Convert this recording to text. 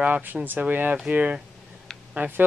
Options that we have here. I feel